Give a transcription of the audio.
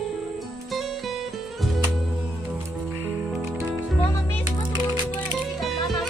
Subo, mami, subo, subo, subo, nak bisi gambar.